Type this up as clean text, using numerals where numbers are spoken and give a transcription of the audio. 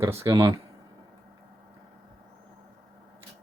Мікросхема.